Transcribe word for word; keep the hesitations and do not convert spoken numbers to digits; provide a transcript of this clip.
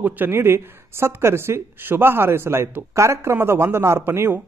ಗುಚ್ಛ ನೀಡಿ ಸತ್ಕರಿಸಿ ಶುಭ ಹಾರೈಸಲಾಯಿತು. ಕಾರ್ಯಕ್ರಮದ ವಂದನಾರ್ಪಣೆಯು.